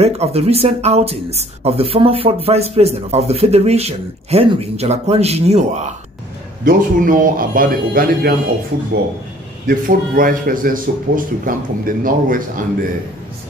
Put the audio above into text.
Of the recent outings of the former fourth vice president of the federation, Henry Njalla Quan Jr. Those who know about the organigram of football, the fourth vice president is supposed to come from the Northwest and the